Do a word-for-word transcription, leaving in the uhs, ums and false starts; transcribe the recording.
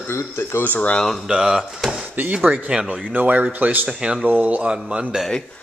Boot that goes around uh, the e-brake handle. You know I replaced the handle on Monday.